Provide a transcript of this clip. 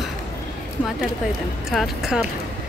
ಮಾತಾಡ್ತಾ ಇದ್ದಾನೆ. Car car.